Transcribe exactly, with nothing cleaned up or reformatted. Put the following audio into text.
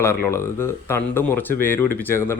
കളറിലുള്ളത്. ഇത് തണ്ട് മുറിച്ച് വേര് പിടിപ്പിച്ചേക്കുന്നത്.